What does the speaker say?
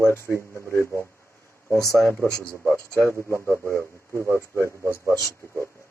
Płetwy innym rybom. Kąsają, proszę zobaczyć, jak wygląda bojownik. Pływa już tutaj chyba z 2-3 tygodnie.